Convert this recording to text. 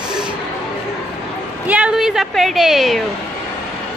E a Luísa perdeu.